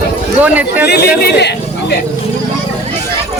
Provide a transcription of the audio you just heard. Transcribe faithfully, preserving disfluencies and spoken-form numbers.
ಗೋನ್ ಎತ್ತೆ.